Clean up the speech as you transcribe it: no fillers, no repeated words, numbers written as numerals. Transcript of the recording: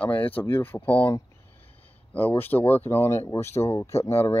I mean, it's a beautiful pond. We're still working on it. We're still cutting out around.